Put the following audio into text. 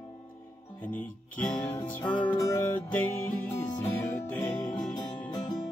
And he gives her a daisy a day.